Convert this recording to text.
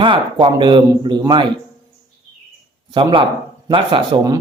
าพความเดิมหรือไม่ สำหรับนักสะสม